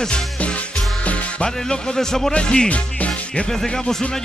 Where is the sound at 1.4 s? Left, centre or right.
Left.